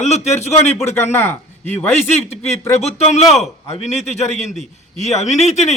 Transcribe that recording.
కళ్ళు తెరుచుకొని ఇప్పుడు కన్నా ఈ వైసీపీ ప్రభుత్వంలో అవినీతి జరిగింది. ఈ అవినీతిని.